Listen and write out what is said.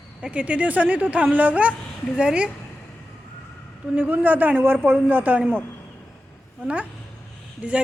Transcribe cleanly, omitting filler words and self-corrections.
हे किती दिवसांनी तू थांबलं ग डिझायरी? तू निघून जातं आणि वर पळून जातं आणि मग, हो ना डिझायरी?